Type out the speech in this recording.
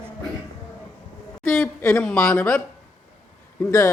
தீப் எனும் மாணவர் இந்த